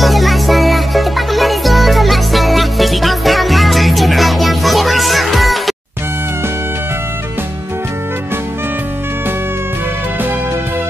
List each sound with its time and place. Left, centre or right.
0.0 s music: centre